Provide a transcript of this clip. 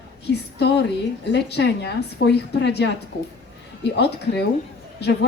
Historii leczenia swoich pradziadków i odkrył, że